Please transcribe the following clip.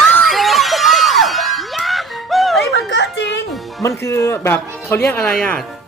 เฮ้ยมันก็จริง มันคือแบบเขาเรียกอะไรอ่ะ